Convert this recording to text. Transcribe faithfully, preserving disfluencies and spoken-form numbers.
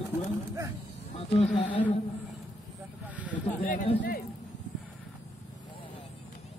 Dua, Satu S K R, Besok D R S.